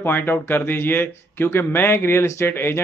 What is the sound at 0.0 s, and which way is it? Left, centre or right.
Speech, left.